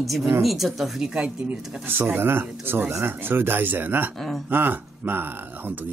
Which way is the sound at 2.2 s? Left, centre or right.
Right.